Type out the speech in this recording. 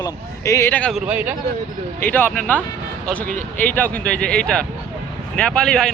এই এটা কার গরু ভাই? এটা এইটাও আপনার না? দর্শক, এই যে এইটাও কিন্তু, এই যে এইটা নেপালি ভাই।